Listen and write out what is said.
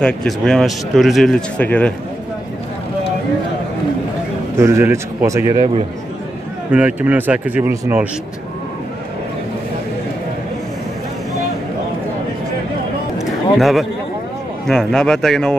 8, bu ham 450 chiqsa kerak. 450 chiqib qolsa kerak bu ham. 12 million 800 ga bunisini olishibdi. Navbatdagi.